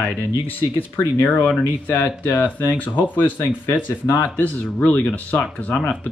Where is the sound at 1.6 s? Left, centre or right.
Left.